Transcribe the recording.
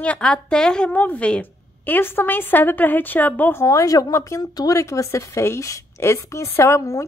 Até remover. Isso também serve para retirar borrões de alguma pintura que você fez. Esse pincel é muito